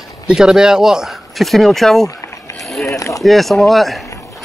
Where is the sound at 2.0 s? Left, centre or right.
Left.